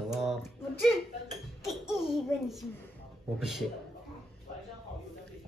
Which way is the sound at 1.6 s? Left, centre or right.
Centre.